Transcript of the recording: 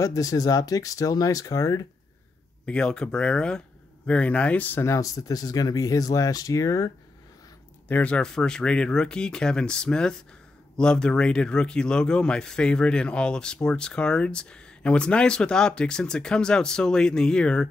But this is Optic, still nice card. Miguel Cabrera, very nice. Announced that this is going to be his last year. There's our first rated rookie, Kevin Smith. Love the rated rookie logo, my favorite in all of sports cards. And what's nice with Optic, since it comes out so late in the year,